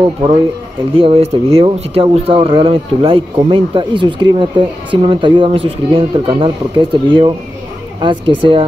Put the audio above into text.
Por hoy, el día de este video. Si te ha gustado, regálame tu like, comenta y suscríbete. Simplemente ayúdame suscribiéndote al canal, porque este video haz que sea.